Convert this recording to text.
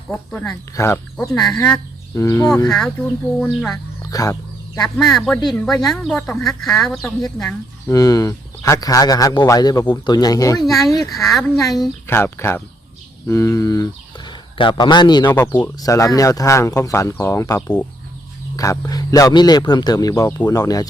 กบตัวนั้น ครับ กบหนาฮัก อืม ข้อขาวจูนพูนว่ะ ครับ จับมาบ่ดิ้นบ่หยังบ่ต้องหักขาบ่ต้องเฮ็ดหยัง หักขาก็หักบ่ไหวเลยป้าปุ๊ตัวใหญ่แฮง โอ้ยใหญ่ขามันใหญ่ ครับครับ ก็ประมาณนี้เนาะป้าปุสำหรับแนวทางความฝันของป้าปุครับ แล้วมีเลขเพิ่มเติมอีกบ่ป้าปุนอกเหนือ